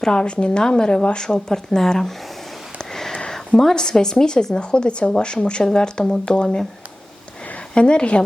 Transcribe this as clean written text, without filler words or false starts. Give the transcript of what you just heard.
Справжні наміри вашого партнера. Марс весь місяць знаходиться у вашому четвертому домі. Енергія.